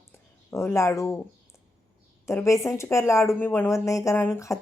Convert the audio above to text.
लाडू. तर बेसनचे काय लाडू मी बनवत नाही, कारण आम्ही खात.